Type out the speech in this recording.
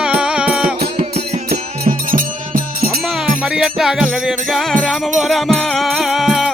అమ్మా మరి ఎట్టాగల్లదేమిగా రామ ఓ రామ.